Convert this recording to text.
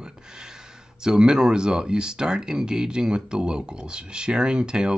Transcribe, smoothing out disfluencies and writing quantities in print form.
So middle result, you start engaging with the locals, sharing tales.